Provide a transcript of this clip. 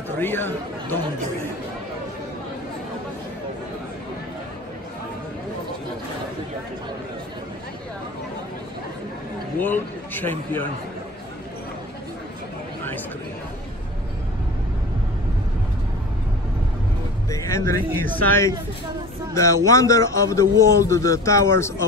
Trattoria Dondoli. World champion ice cream. They enter inside the wonder of the world, the towers of